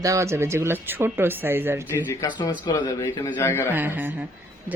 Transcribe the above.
দেওয়া যাবে যেগুলো ছোট সাইজ আর কি। জি জি, কাস্টমাইজ করা যাবে, এখানে জায়গা রাখা। হ্যাঁ হ্যাঁ হ্যাঁ।